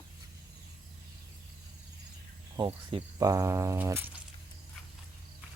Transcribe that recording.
60 บาท